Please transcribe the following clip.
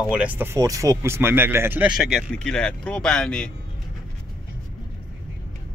Ahol ezt a Ford Focus majd meg lehet lesegetni, ki lehet próbálni.